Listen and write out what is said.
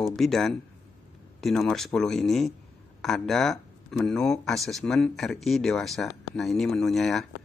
Bidan di nomor 10 ini ada menu asesmen RI dewasa. Nah, ini menunya ya.